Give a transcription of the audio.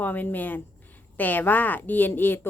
แมนๆแต่ว่า DNA